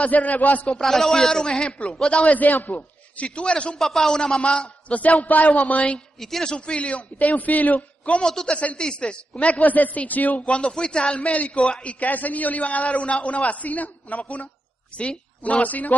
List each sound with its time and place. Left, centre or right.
0.0 s a man's voice: left
0.7 s a man's voice: centre
2.0 s a man's voice: left
3.7 s a man's voice: centre; by 5.9 s left
6.1 s a man's voice: centre
6.5 s a man's voice: left
8.3 s a man's voice: centre
9.4 s a man's voice: left